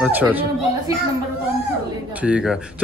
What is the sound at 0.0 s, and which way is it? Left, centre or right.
Speech, centre.